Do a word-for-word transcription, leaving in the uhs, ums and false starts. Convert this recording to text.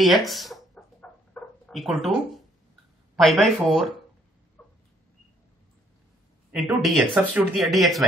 Dx equal to pi by four into dx. Substitute the dx.